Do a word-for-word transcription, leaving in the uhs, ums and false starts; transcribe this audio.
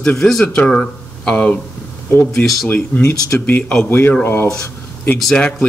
The visitor uh, obviously needs to be aware of exactly.